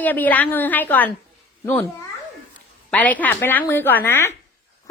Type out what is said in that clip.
ยาบีล้างมือให้ก่อน นู่น ไปเลยค่ะ ไปล้างมือก่อนนะ